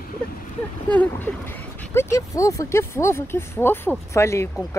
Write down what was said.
Que fofo, que fofo, que fofo. Falei com o.